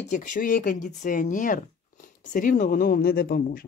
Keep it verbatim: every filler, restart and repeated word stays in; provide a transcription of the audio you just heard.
Якщо є кондиціонер, все рівно воно вам не допоможе.